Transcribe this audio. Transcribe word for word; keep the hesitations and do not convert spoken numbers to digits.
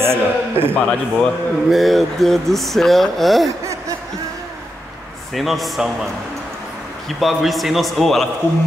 Vou parar de boa. Meu Deus do céu. Hã? Sem noção, mano. Que bagulho sem noção. Oh, ela ficou